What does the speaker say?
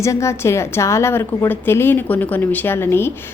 నిజంగా చాలా వరకు కూడా తెలియని కొన్ని కొన్ని విషయాలని.